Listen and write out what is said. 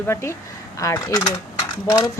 বাটি। আর এই যে বড়।